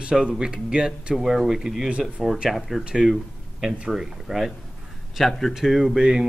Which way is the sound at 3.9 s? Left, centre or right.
Centre.